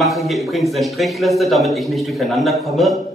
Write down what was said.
Mache hier übrigens eine Strichliste, damit ich nicht durcheinander komme.